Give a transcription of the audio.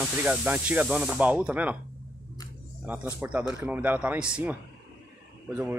Da antiga dona do baú, tá vendo? É uma transportadora que o nome dela tá lá em cima. Depois eu vou